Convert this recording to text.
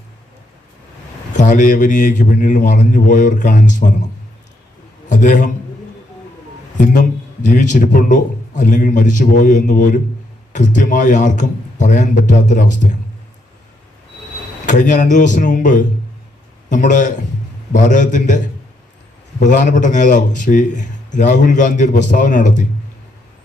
കാലയവനികയ്ക്ക് പിന്നിൽ മറഞ്ഞു പോയവർക്കാണ് അനുസ്മരണം. അദ്ദേഹം ഇന്നും ജീവിച്ചിരിപ്പുണ്ടോ അല്ലെങ്കിൽ മരിച്ചുപോയോ എന്ന് പോലും കൃത്യമായി ആർക്കും പറയാൻ പറ്റാത്തൊരവസ്ഥയാണ്. കഴിഞ്ഞ 2 ദിവസത്തിന് മുമ്പ് നമ്മുടെ ഭാരതത്തിന്റെ പ്രധാനപ്പെട്ട നേതാവ് ശ്രീ രാഹുൽ ഗാന്ധി ഒരു പ്രസ്താവന നടത്തി.